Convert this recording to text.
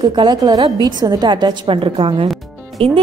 Colour கலராக beads வந்துட்டு attach பண்ணிருக்காங்க. இந்த